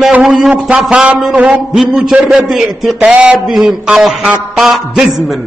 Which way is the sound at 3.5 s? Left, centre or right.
Centre.